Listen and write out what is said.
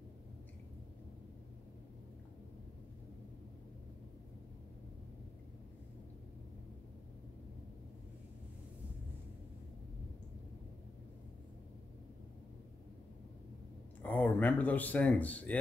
Oh, remember those things?